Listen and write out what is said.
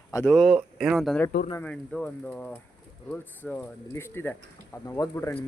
ಅದು ಏನು ಅಂತಂದರೆ, ಟೂರ್ನಮೆಂಟ್ದು ಒಂದು ರೂಲ್ಸ್ ಲಿಸ್ಟ್ ಇದೆ. ಅದನ್ನ ಓದ್ಬಿಟ್ರೆ.